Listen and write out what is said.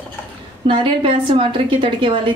नारियल प्याज टमाटर के तड़के वाले।